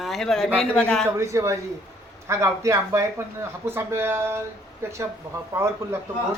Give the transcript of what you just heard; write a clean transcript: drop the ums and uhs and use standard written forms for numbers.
हे बघा, मेनू बघा. चवळीची भाजी. हा गावठी आंबा आहे, पण हापूस आंब्यापेक्षा पॉवरफुल लागतो.